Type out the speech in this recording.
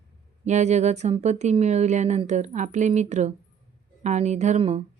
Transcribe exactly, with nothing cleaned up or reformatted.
या जगात संपत्ती मिळविल्यानंतर आपले मित्र आणि धर्म.